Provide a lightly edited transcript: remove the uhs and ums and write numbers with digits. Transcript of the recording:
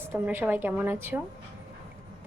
তোমরা সবাই কেমন আছো?